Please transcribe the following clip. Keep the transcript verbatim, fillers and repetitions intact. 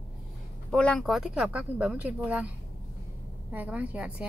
Vô lăng có tích hợp các phím bấm trên vô lăng. Đây các bác chị bạn xem.